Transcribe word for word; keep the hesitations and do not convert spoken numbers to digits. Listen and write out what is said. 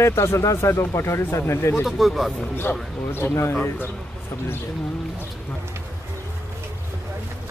तहसीलदार साहब और पटवारी साहब ने ले वो तो कोई बात नहीं, कर रहे हैं, और जितना सब ले लिया।